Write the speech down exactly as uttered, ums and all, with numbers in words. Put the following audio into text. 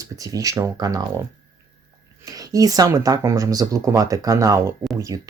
Специфічного каналу. І саме так ми можемо заблокувати канал у YouTube.